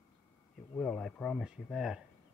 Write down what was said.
It will, I promise you that.